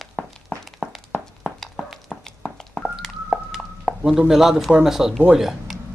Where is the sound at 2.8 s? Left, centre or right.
Centre.